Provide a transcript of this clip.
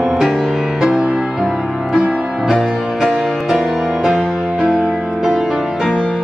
(no speech)